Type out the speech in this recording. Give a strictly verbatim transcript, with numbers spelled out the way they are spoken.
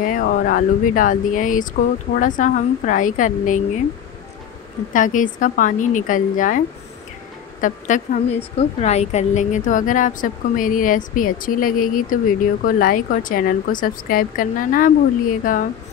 है और आलू भी डाल दिया है। इसको थोड़ा सा हम फ्राई कर लेंगे ताकि इसका पानी निकल जाए, तब तक हम इसको फ्राई कर लेंगे। तो अगर आप सबको मेरी रेसिपी अच्छी लगेगी तो वीडियो को लाइक और चैनल को सब्सक्राइब करना ना भूलिएगा।